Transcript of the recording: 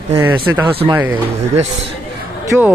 センターハウス前です。今日。